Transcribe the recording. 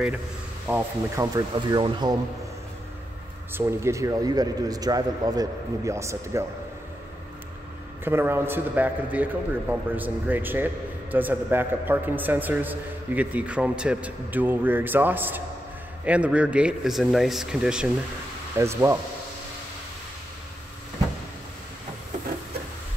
All from the comfort of your own home. So when you get here, all you got to do is drive it, love it, and you'll be all set to go. Coming around to the back of the vehicle, rear bumper is in great shape. It does have the backup parking sensors. You get the chrome-tipped dual rear exhaust, and the rear gate is in nice condition as well.